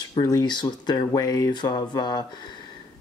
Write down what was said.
Release with their wave of